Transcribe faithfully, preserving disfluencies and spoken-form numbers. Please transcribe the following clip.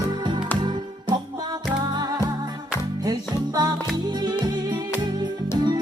엄마가 해준 밥이.